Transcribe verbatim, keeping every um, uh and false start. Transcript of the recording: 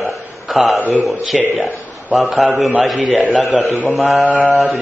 ခါခွေးကိုချက်ပြဘာခါခွေးမှာရှိတဲ့အလကတူပမာဆို။